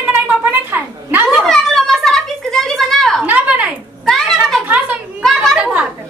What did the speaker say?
बनाई, अपने खाए ना। भूख लागल बा, मसाला पीस के जल्दी बनाओ। ना बनाई। काहे ना बनाई? खा। का करबू? भात।